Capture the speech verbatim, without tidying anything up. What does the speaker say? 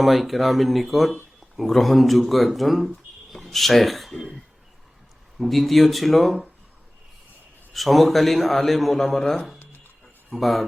কেরামের নিকট গ্রহণযোগ্য একজন শেখ। দ্বিতীয় ছিল সমকালীন আলেম ওলামারা বা।